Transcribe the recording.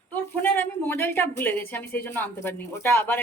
তোর ফোনের আমি মডেলটা ভুলে গেছি, আমি সেই জন্য আনতে পারিনি ওটা আবার।